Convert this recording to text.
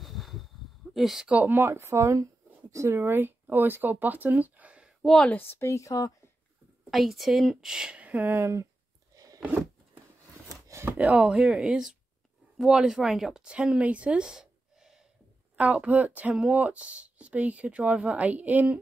It's got a microphone, auxiliary. Oh, it's got buttons. Wireless speaker, 8 inch. Oh, here it is. Wireless range up to 10 meters. Output 10 watts. Speaker driver 8 inch.